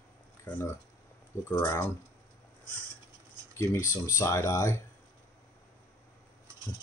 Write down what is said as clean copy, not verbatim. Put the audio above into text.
Kind of look around. Give me some side eye.